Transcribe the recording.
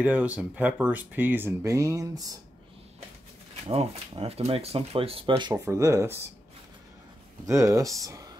Potatoes and peppers, peas and beans. Oh, I have to make someplace special for this. This.